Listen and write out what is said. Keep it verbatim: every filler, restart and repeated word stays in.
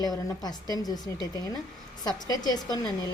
ఎవరైనా first time చూసినట్టయితే కనుక సబ్స్క్రైబ్ చేసుకొని నన్ను.